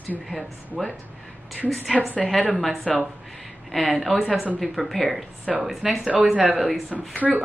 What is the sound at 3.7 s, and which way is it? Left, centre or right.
Speech, centre.